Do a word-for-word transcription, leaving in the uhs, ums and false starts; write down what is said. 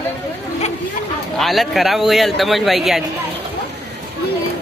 हालत खराब हो गई अल्तमश भाई की आज।